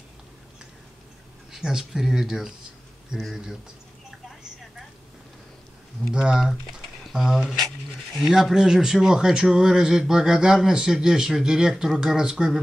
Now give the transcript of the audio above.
Сейчас переведет. Переведет. Да. Я прежде всего хочу выразить благодарность сердечную директору городской